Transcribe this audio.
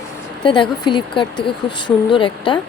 তো দেখো ফ্লিপকার্ট থেকে খুব সুন্দর একটা